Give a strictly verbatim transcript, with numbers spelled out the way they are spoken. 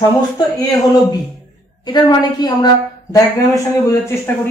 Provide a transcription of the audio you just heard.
সমস্ত এ হলো বি। এটার মানে কি, আমরা ডায়াগ্রামের সঙ্গে বোঝার চেষ্টা করি।